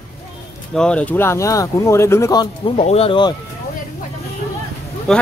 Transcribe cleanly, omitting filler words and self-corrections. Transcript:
Rồi để chú làm nhá. Cún ngồi đây đứng đây con, cún bỏ ra được rồi.